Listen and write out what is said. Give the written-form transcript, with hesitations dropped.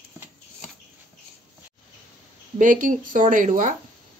Baking soda ഇടുക.